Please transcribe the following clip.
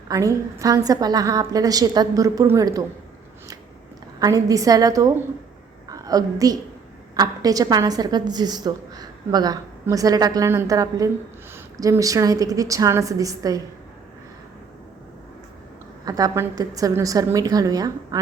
आणि फांगचा पाला हा आपल्याला शेतात भरपूर मिळतो आणि दिसायला तो अगदी आपट्याच्या पानासारखाच दिसतो. बघा, मसाले टाकल्यानंतर आपले जे मिश्रण आहे ते किती छान असं दिसतंय. आता आपण ते चवीनुसार मीठ घालूया.